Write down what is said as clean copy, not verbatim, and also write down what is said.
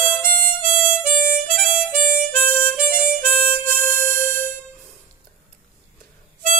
(no speech)